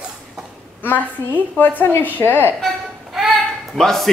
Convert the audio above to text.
Mussy, what's on your shirt? Mussy.